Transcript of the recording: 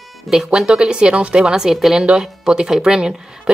descuento que le hicieron, ustedes van a seguir teniendo Spotify Premium.